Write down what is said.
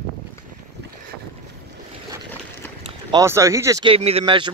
Also, he just gave me the measurement.